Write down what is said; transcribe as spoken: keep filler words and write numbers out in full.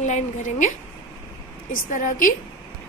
Line करेंगे इस तरह की।